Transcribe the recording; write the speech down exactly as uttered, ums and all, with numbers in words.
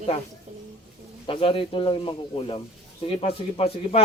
Ta. Taga rito lang yung mangkukulam. Sige pa, sige pa, sige pa.